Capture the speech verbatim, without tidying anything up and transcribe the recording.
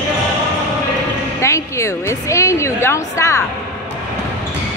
Thank you. It's in you. Don't stop.